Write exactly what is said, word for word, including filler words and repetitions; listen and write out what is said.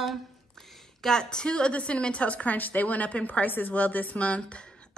Got two of the Cinnamon Toast Crunch. They went up in price as well this month.